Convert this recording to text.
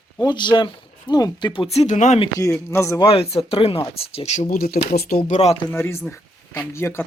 Отже, ну, типу, ці динаміки називаються 13. Якщо будете просто обирати на різних, там є.